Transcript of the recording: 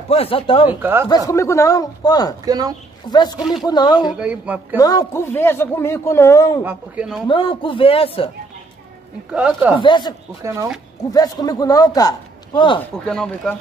Pô, exatão. Vem cá, conversa comigo não, pô. Por que não? Conversa comigo não. Chega aí, mas por que não? Não, conversa comigo não. Mas por que não? Não, conversa. Vem cá, cara. Conversa. Por que não? Conversa comigo não, cara. Pô. Por que não, vem cá?